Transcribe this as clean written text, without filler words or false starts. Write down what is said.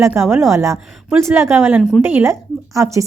కావాలో అలా, పులుసులా కావాలనుకుంటే ఇలా ఆఫ్ చేసి.